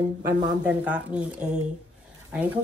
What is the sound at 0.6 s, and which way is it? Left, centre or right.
Speech, centre.